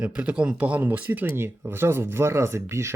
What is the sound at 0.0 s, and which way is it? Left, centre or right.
Speech, centre.